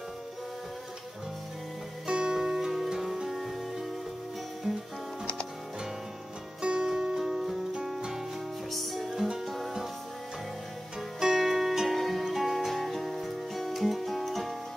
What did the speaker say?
For summer.